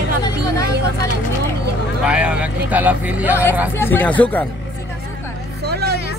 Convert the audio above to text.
Vaya, aquí está la fila y agarraste. Sin azúcar. Sin azúcar. Solo dice.